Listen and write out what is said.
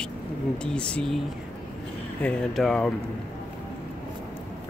In DC, and.